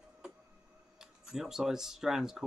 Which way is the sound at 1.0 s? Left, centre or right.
Centre.